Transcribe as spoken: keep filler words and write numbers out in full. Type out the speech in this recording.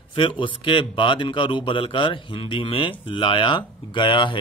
फिर उसके बाद इनका रूप बदलकर हिंदी में लाया गया है।